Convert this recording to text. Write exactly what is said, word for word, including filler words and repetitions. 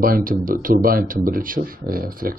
Turbine temperature.